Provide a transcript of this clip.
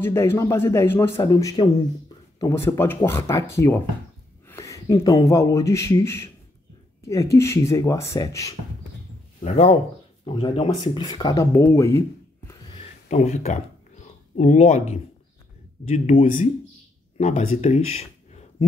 De 10 na base 10 nós sabemos que é 1. Então você pode cortar aqui, ó. Então o valor de x é que x é igual a 7. Legal? Então já deu uma simplificada boa aí. Então vai ficar log de 12 na base 3.